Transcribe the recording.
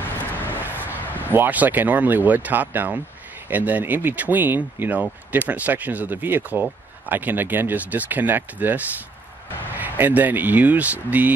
Wash like I normally would, top down, and then in between, you know, different sections of the vehicle, I can again just disconnect this and then use the